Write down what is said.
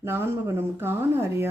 நான்முகனும் காண அறியா.